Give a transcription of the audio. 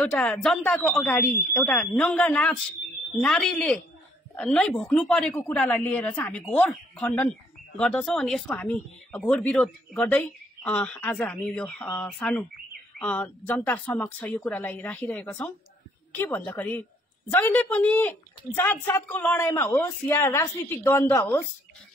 एउटा जनताको अगाडि एउटा नङ्गा नाच नारीले नै भोग्नु परेको कुरालाई लिएर चाहिँ हामी घोर खण्डन गर्दछौँ अनि यसको हामी घोर विरोध गर्दै आज हामी यो सानो जनता समक्ष यो कुरालाई राखिरहेका छौँ। के भन्दाखेरि जहिले पनि जात जातको लडाइँमा होस् या राजनीतिक द्वन्द्व होस्।